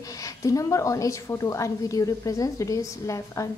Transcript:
The number on each photo and video represents the days left and.